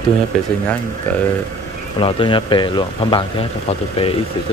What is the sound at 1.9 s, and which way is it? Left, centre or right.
Speech, centre.